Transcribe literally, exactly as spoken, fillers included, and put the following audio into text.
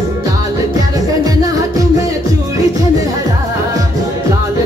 लाल प्यार कंगन हाथ में चूड़ी छन हरा। लाल।